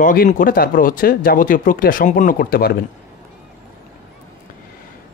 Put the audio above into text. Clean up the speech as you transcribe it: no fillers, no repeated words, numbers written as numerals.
Log in করে তারপরে হচ্ছে যাবতীয় প্রক্রিয়া সম্পন্ন করতে পারবেন।